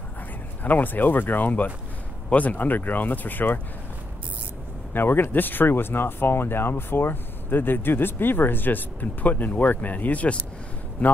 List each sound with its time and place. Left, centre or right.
0.7 s speech: left
4.9 s speech: left